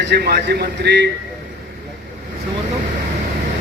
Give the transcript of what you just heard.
माजी मंत्री.